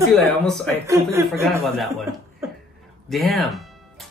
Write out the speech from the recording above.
Too. I completely forgot about that one. Damn.